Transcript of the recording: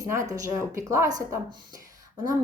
Знаєте, вже опіклася там. Вона.